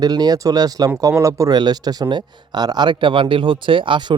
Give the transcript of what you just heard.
নিয়ে চলে আসলাম কমলাপুর রেলওয়ে স্টেশনে। আর আরেকটা বান্ডিল হচ্ছে।